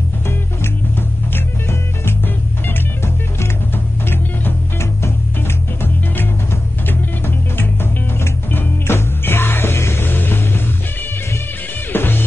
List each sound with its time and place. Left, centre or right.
1.7 s music: left
4.1 s music: left
6.9 s music: left
10.1 s music: left
11.9 s music: left